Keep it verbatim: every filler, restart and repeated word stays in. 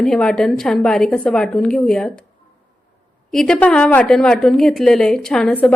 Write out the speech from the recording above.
हे वाटण छान बारीक असं वाटून घेऊयात. इथे पहा, वाटण वाटून घेतलेलं आहे छान असं.